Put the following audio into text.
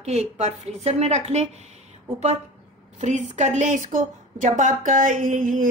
के एक बार फ्रीज़र में रख लें, ऊपर फ्रीज कर लें इसको। जब आपका